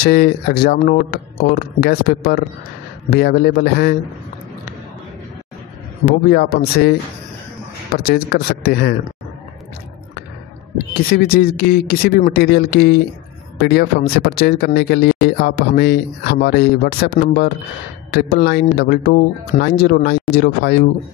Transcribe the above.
Exam note और gas paper भी available हैं, वो भी आप हमसे परचेज कर सकते हैं। किसी भी चीज़ की, किसी भी मटेरियल की पीडीएफ हमसे परचेज करने के लिए आप हमें हमारे व्हाट्सएप नंबर 9992290905।